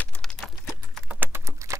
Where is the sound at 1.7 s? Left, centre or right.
Right.